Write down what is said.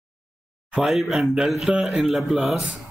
5 and delta in Laplace.